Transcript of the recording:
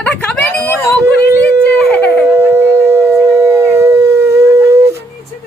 খাবে নি, ও ঘুরিয়ে নিয়েছে।